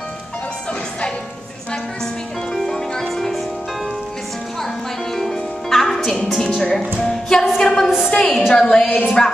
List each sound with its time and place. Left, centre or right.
2.5 s music: centre
5.1 s music: centre
7.5 s a sound: centre
8.1 s a woman's voice: centre